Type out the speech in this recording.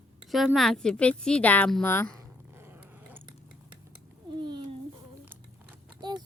ส่วนมากสิเป็นสีดำบ่ แม่นแต่